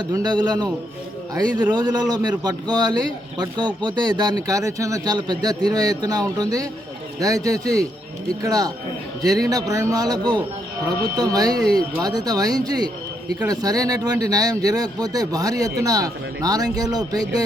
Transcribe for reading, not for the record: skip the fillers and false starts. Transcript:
దుండగులను 5 రోజులలో మీరు పట్టుకోవాలి. పట్టుకోకపోతే దాని కార్యాచరణ చాలా పెద్ద తీవ్ర ఎత్తున ఉంటుంది. దయచేసి ఇక్కడ జరిగిన పరిణామాలకు ప్రభుత్వం బాధ్యత వహించి ఇక్కడ సరైనటువంటి న్యాయం జరగకపోతే భారీ ఎత్తున నారాయణఖేడ్లో పెద్ద.